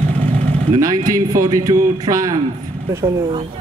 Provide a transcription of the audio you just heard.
The 1942 triumph.